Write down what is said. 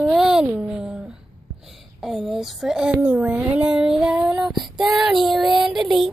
Anything. And it's for anywhere and anywhere down here in the deep.